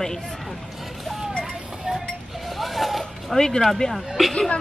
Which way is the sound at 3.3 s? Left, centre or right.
Centre.